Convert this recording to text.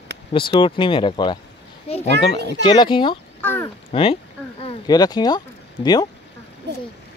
Biscuit नहीं मेरे कोल। हूँ तुम केला खियो? हैं? केला खियो? दियो?